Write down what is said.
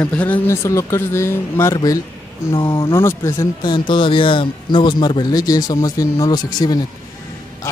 Empezar en estos lockers de Marvel, no nos presentan todavía nuevos Marvel Legends, o más bien no los exhiben.